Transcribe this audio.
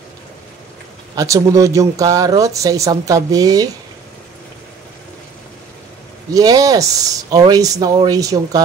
At sumunod yung carrot sa isang tabi. Yes! Orange na orange yung carrot.